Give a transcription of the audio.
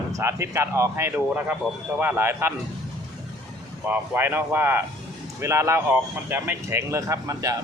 สาธิตการออกให้ดูนะครับผมเพราะว่าหลายท่าน บอกไว้เนาะว่า เวลาเราออกมันจะไม่แข็งเลยครับ มันจะ